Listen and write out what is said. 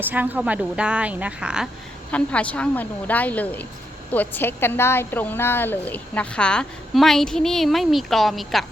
ช่างเข้ามาดูได้นะคะ ท่านพาช่างมาดูได้เลย ตรวจเช็คกันได้ตรงหน้าเลยนะคะ ไมล์ที่นี่ไม่มีกรอมีกลับ